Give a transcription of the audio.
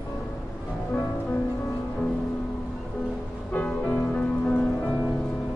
(no speech)